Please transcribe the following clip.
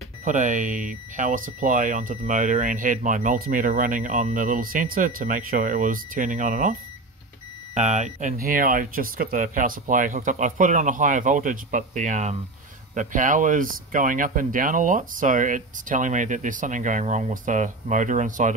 Put a power supply onto the motor and had my multimeter running on the little sensor to make sure it was turning on and off. And here I've just got the power supply hooked up. I've put it on a higher voltage, but the power's going up and down a lot, so it's telling me that there's something going wrong with the motor inside.